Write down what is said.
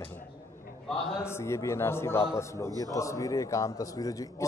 नहीं, CAB NRC वापस लो। ये तस्वीरें एक आम तस्वीरें जो।